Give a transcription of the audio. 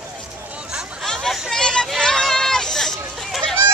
I'm afraid of heights!